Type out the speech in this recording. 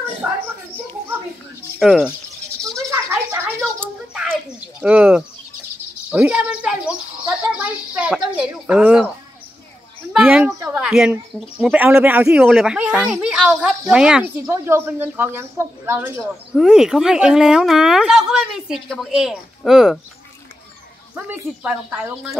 สอนคนอื่นพวกกูก็มี เออ มึงไม่ใช่ใครจะให้ลูกมึงก็ตายที เออ เฮ้ย แกมันแฟนผมแต่แต่ไม่แฟนต้องเห็นลูกสาว เออ มันบ้า เฮียน พวกเจ้าว่า เฮียนมึงไปเอาเลยไปเอาที่โยเลยไป ไม่ให้ไม่เอาครับโย ไม่อะ ไม่มีสิทธิ์เพราะโยเป็นเงินของอย่างพวกเราแล้วโย เฮ้ยเขาให้เองแล้วนะ เจ้าก็ไม่มีสิทธิ์กับบอกเอ เออ ไม่มีสิทธิ์ปล่อยบอกตายลงมา